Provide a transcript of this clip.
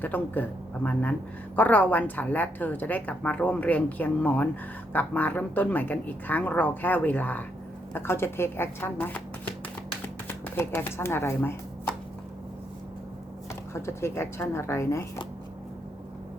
ก็ต้องเกิดประมาณนั้น ก็รอวันฉันและเธอจะได้กลับมาร่วมเรียงเคียงหมอน กลับมาเริ่มต้นใหม่กันอีกครั้งรอแค่เวลา แล้วเขาจะ take action ไหม take action อะไรไหม เขาจะ take action อะไรนะ